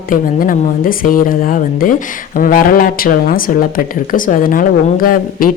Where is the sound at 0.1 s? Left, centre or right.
Left.